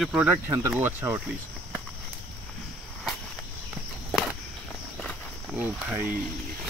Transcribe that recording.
जो प्रोडक्ट है अंदर वो अच्छा हो एटलीस्ट। ओ भाई।